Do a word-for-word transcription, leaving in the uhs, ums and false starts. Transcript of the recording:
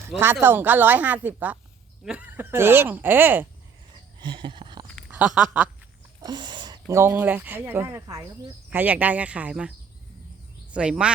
ค่าส่งก็ร้อยห้าสิบอะ จริง เออ งงเลย ใครอยากได้ก็ขายครับเนี่ย ใครอยากได้ก็ขายมา สวยมาก